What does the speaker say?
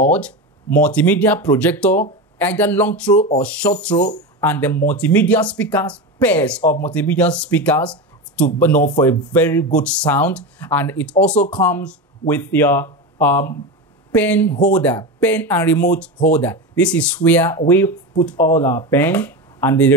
Board, multimedia projector, either long throw or short throw, and the multimedia speakers, pairs of multimedia speakers to, you know, for a very good sound. And it also comes with your pen holder, pen and remote holder. This is where we put all our pen and the